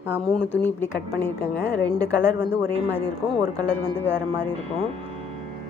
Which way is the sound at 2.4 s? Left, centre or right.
Left.